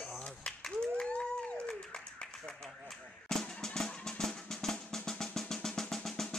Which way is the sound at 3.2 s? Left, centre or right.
Centre.